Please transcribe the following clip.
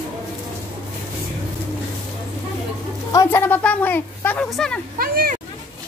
Oh, sana bapakmu, eh. Panggil ke sana. Panggil.